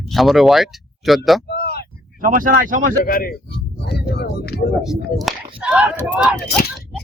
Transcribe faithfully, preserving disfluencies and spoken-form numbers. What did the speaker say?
আবার হোয়াইট চোদ্দ। সমস্যা নাই, সমস্যা।